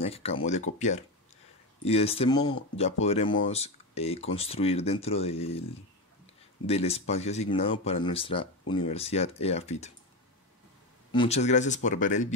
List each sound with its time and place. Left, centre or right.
0.0 s speech: centre
6.6 s speech: centre
11.1 s speech: centre